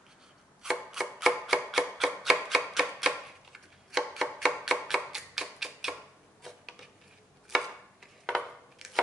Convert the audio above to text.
(no speech)